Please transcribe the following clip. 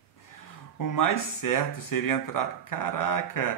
O mais certo seria entrar. Caraca!